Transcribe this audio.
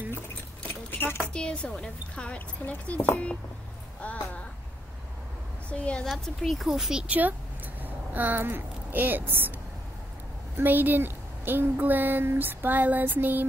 The truck steers or whatever car it's connected to. So yeah, that's a pretty cool feature. It's made in England by Lesney,